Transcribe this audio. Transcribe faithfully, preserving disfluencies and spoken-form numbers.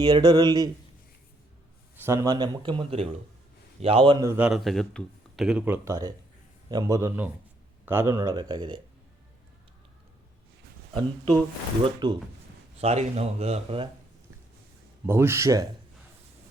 ಈ ಎರಡರಲ್ಲಿ ಸನ್ಮಾನ್ಯ ಮುಖ್ಯಮಂತ್ರಿಗಳು ಯಾವ ನಿರ್ಧಾರ ತೆಗೆದು ತೆಗೆದುಕೊಳ್ಳುತ್ತಾರೆ ಎಂಬುದನ್ನು ಕಾದು ನೋಡಬೇಕಾಗಿದೆ. ಅಂತೂ ಇವತ್ತು ಸಾರಿಗೆ ನೌಕರರ ಭವಿಷ್ಯ.